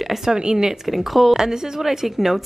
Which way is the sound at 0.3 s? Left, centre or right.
Centre.